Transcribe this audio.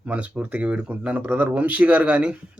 మనస్ఫూర్తిగా వేడుకుంటున్నాను. బ్రదర్ వంశీ గారు కానీ,